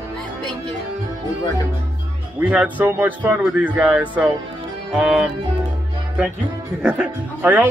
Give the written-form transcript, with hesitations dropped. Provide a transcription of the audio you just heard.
Thank you. Would recommend. We had so much fun with these guys, so thank you. Are y'all